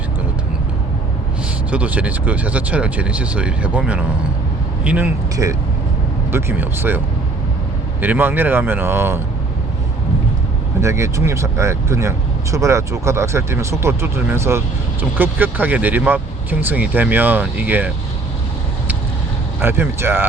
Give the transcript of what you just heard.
그렇다는 거. 저도 제네시스 그 회사 차량 제네시스 이렇게 해보면은 이렇게 느낌이 없어요. 내리막 내려가면은 만약에 중립 아니, 그냥 출발해 쭉 가다 악셀 뛰면 속도 줄면서 좀 급격하게 내리막 형성이 되면 이게 RPM이 쫙.